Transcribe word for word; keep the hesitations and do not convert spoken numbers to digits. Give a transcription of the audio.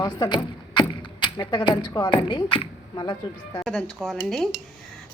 వస్తాను. మెత్తగా దంచుకోవాలండి. మళ్ళీ చూపిస్తాను. దంచుకోవాలండి.